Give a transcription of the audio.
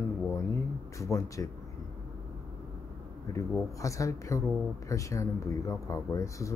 원이 두 번째 부위, 그리고 화살표로 표시하는 부위가 과거에 수술.